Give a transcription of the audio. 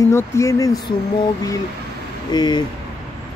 No tienen su móvil.